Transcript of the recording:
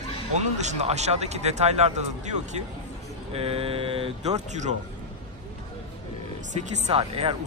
Onun dışında aşağıdaki detaylarda da diyor ki 4 euro 8 saat eğer.